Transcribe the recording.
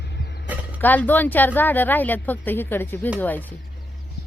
काल दोन चार झाडं राहिल्यात फक्त इकडची भिजवायची.